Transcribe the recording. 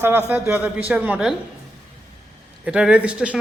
আছে, 2020-এর মডেল। এটা রেজিস্ট্রেশন।